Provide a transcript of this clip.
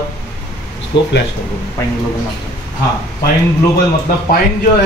उसको फ्लैश कर दो। पाइन ग्लोबल नाम से। हाँ, पाइन ग्लोबल मतलब पाइन जो है।